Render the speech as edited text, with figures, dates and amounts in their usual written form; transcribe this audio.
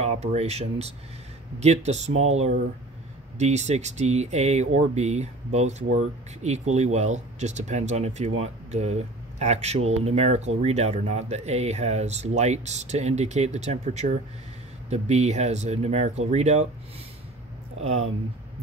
Operations, get the smaller D60A or B. Both work equally well. Just depends on if you want the actual numerical readout or not. The A has lights to indicate the temperature. The B has a numerical readout.